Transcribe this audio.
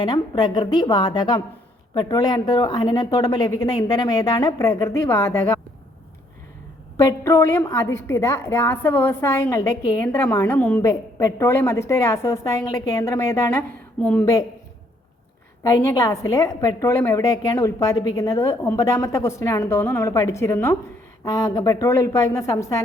പ്രകൃതിവാതകം. Petroleum ഖനനത്തോടൊപ്പം ലഭിക്കുന്ന ഇന്ധനം ഏതാണ്? പ്രകൃതിവാതകം. പെട്രോളിയം അധിഷ്ഠിത രാസവ്യവസായങ്ങളുടെ കേന്ദ്രമാണ് മുംബൈ. പെട്രോളിയം അധിഷ്ഠിത രാസവ്യവസായങ്ങളുടെ കേന്ദ്രം ഏതാണ്? മുംബൈ. കഴിഞ്ഞ ക്ലാസ്സിൽ പെട്രോളിയം എവിടെയൊക്കെയാണ് ഉൽപ്പാദിപ്പിക്കുന്നത്, 9ാമത്തെ ക്വസ്റ്റ്യൻ ആണെന്ന് തോന്നുന്നു, നമ്മൾ പഠിച്ചിരുന്നു. പെട്രോളിയം ഉൽപ്പാദിപ്പിക്കുന്ന സംസ്ഥാനം.